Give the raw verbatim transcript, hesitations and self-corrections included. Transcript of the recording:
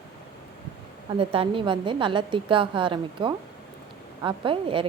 அந்த தண்ணி வந்து நல்லா திக்காக ஆரம்பிக்கும். அப்போ இறக்கி.